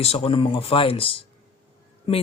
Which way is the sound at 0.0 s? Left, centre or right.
Centre.